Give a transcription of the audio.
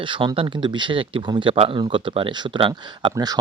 সন্তান কিন্তু বিশেষ একটি ভূমিকা পালন করতে পারে। সুতরাং আপনার।